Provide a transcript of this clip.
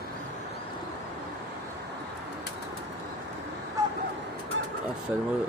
Aferin.